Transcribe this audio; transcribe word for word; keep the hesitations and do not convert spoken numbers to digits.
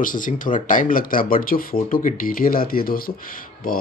Processing थोड़ा time लगता है, बट जो फोटो की डिटेल आती है दोस्तों। बहुत।